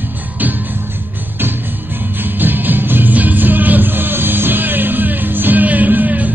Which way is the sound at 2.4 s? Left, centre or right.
Right.